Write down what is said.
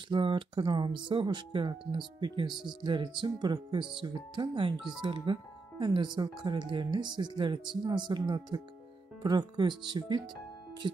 Arkadaşlar, kanalımıza hoş geldiniz. Bugün sizler için Burak Özçivit'ten en güzel ve en özel karelerini sizler için hazırladık. Burak Özçivit.